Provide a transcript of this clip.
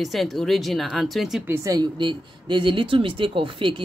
Original and 20% there's a little mistake of fake.